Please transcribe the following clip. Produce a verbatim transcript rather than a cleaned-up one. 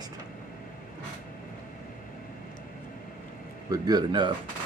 But good enough.